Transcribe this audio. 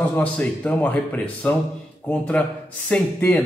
Nós não aceitamos a repressão contra centenas.